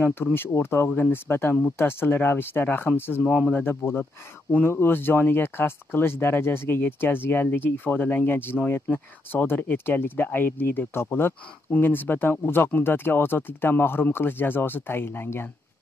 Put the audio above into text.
Turmush o'rtog'iga nisbatan muttasil ravishda rahmsiz muomalada bo'lib, uni o'z joniga qasd qilish darajasiga yetkazganligi ifodalangan jinoyatni sodir etganlikda aybli deb topilib, unga nisbatan uzoq muddatga ozodlikdan mahrum qilish jazosi tayinlangan.